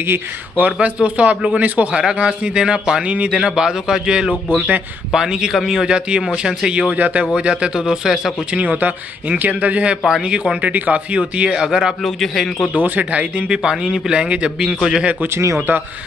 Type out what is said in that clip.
और बस दोस्तों आप लोगों ने इसको हरा घास नहीं देना, पानी नहीं देना। बाज़ औक़ात जो है लोग बोलते हैं पानी की कमी हो जाती है, मोशन से ये हो जाता है वो हो जाता है, तो दोस्तों ऐसा कुछ नहीं होता। इनके अंदर जो है पानी की क्वांटिटी काफ़ी होती है। अगर आप लोग जो है इनको 2 से 2.5 दिन भी पानी नहीं पिलाएंगे जब भी इनको जो है कुछ नहीं होता।